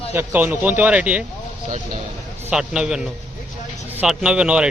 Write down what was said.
51. कोणती व्हरायटी आहे? 60 99. 60 99, 60 99 व्हरायटी.